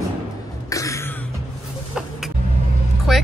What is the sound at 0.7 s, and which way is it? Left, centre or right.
Cough, centre.